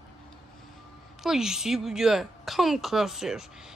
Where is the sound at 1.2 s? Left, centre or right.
Centre.